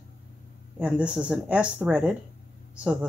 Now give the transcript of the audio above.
And this is an S-threaded, so the